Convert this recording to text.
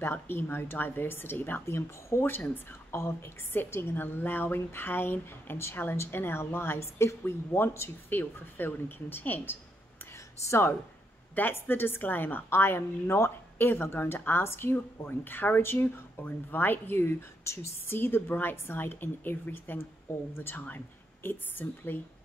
About emodiversity, about the importance of accepting and allowing pain and challenge in our lives if we want to feel fulfilled and content. So that's the disclaimer. I am not ever going to ask you or encourage you or invite you to see the bright side in everything all the time. It's simply